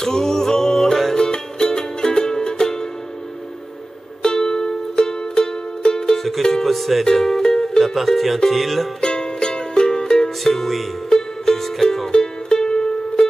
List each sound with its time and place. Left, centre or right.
0.0 s music: centre
1.1 s music: left
4.2 s music: left
6.1 s music: centre
7.2 s music: centre
8.5 s speech: centre
9.0 s music: left
10.4 s music: centre; by 13.2 s left